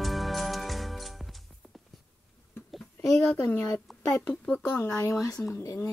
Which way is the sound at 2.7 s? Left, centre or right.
Centre.